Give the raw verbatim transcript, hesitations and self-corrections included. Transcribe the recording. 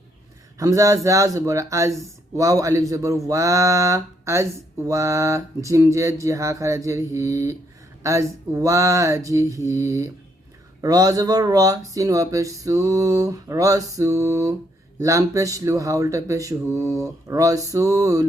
হামজা জা জবর আজ, ওয়াও আলিফ জবর ওয়া, আজ ওয়া, জিম জের জি, হা খারা জের হি, আজ ওয়া জি হি। র জবর র, সিন ওয়া পেশ সু, রসু, লাম পেশ লু, হা উল্টা পেশ হু, রসুল।